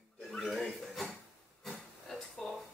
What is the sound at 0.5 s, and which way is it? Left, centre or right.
Speech, centre.